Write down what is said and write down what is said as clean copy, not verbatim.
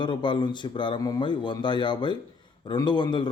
రూపాయల నుంచి ప్రారంభమై 150, 200.